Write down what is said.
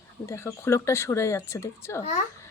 দেখো খোলকটা সরে যাচ্ছে, দেখছো?